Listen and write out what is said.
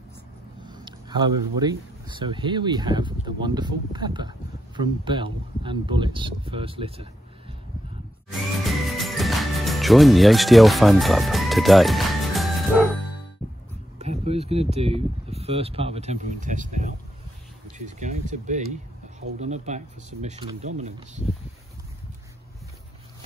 Hello everybody, so here we have the wonderful Pepper from Belle and Bullet's first litter. Join the HDL Fan Club today. Pepper is going to do the first part of a temperament test now, which is going to be a hold on her back for submission and dominance.